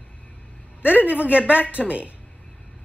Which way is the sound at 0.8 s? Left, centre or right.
Right.